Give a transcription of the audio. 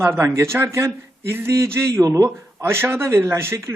Geçerken izleyeceği yolu aşağıda verilen şekil.